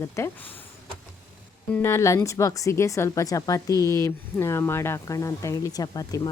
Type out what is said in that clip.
ಆಗುತ್ತೆ. ಇನ್ನು ಲಂಚ್ ಬಾಕ್ಸಿಗೆ ಸ್ವಲ್ಪ ಚಪಾತಿ ಮಾಡಾಕೋಣ ಅಂತ ಹೇಳಿ ಚಪಾತಿ.